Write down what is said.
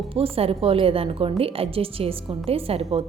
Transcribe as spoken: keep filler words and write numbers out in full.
ఉప్పు సరిపోలేదనుకోండి, అడ్జస్ట్ చేసుకుంటే సరిపోతుంది.